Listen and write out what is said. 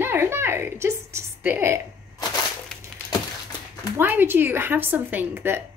No, just do it. Why would you have something that